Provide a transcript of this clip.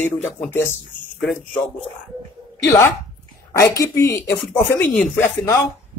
Onde acontecem os grandes jogos lá. E lá, a equipe é futebol feminino, foi a final.